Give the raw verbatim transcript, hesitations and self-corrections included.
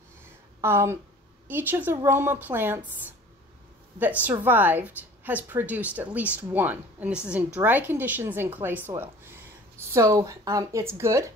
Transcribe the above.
Um, each of the Roma plants that survived has produced at least one, and this is in dry conditions in clay soil. So um, it's good.